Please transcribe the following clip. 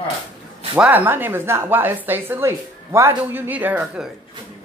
Why? My name is not Why. It's Stacey Lee. Why do you need a haircut?